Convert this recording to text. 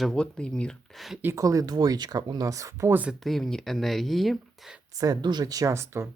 Животный мир. І коли двоєчка у нас в позитивній енергії, це дуже часто.